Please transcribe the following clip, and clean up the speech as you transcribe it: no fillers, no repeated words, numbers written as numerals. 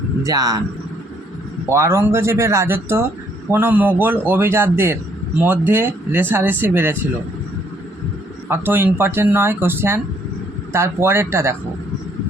যান। ঔরঙ্গজেবের রাজত্ব কোনো মোগল অভিজাতদের মধ্যে রেষারেষি বেড়েছিল। অত ইম্পর্টেন্ট নয় কোশ্চেন। তারপরেরটা দেখো।